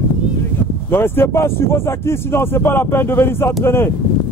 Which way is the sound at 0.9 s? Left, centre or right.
Left.